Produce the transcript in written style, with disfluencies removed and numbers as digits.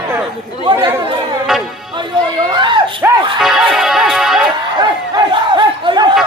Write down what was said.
ஐயோ ஐயோ.